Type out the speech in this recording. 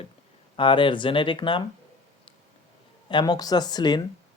আর এর জেনেরিক নাম অ্যামোক্সাসিলিন।